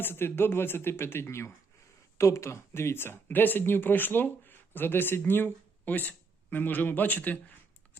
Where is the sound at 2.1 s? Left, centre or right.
Left.